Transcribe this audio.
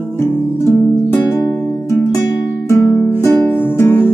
(no speech)